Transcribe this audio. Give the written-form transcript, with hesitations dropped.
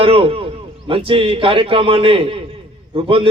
గారు మంచి ఈ కార్యక్రమాన్ని రూపొందించారు.